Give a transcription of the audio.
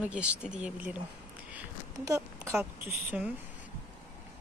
Geçti diyebilirim. Bu da kaktüsüm.